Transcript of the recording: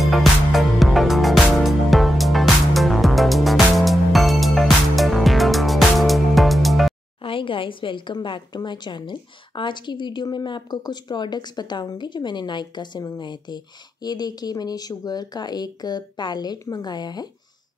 Hi guys, welcome back to my channel. आज की video में मैं आपको कुछ प्रोडक्ट्स बताऊंगी जो मैंने नायका से मंगाए थे। ये देखिए, मैंने शुगर का एक पैलेट मंगाया है।